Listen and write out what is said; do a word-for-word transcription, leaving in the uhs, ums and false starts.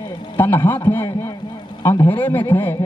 तन्हा थे, अंधेरे में थे।